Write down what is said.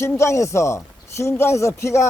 심장에서 피가.